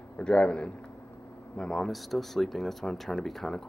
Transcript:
We're driving in. My mom is still sleeping. That's why I'm trying to be kind of